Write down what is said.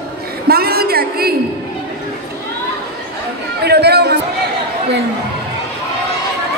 Vámonos de aquí. Pero bueno.